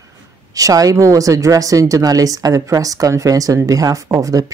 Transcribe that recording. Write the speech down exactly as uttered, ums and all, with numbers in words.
Shaibu was addressing journalists at a press conference on behalf of the